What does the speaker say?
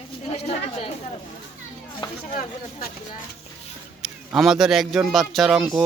আমাদের একজন বাচ্চার অঙ্ক।